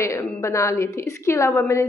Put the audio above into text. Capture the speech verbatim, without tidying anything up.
बना लिए थे। इसके अलावा मैंने।